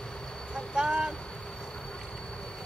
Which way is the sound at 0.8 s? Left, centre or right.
Right.